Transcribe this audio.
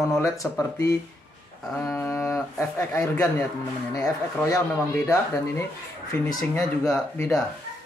Monoled seperti FX Airgun ya teman-teman. Ini FX Royal memang beda dan ini finishingnya juga beda.